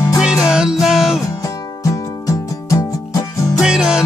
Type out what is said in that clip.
Greater love. Greater.